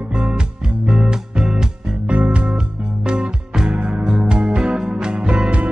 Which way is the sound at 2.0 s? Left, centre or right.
Right.